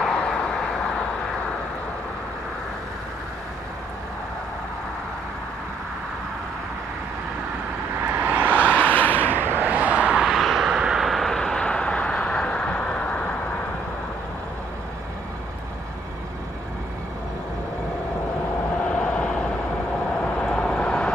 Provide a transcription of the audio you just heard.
(no speech)